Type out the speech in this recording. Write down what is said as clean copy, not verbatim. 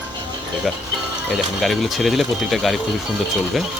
এই দেখেন গাড়িগুলো ছেড়ে দিলে প্রত্যেকটা গাড়ি খুবই সুন্দর চলবে।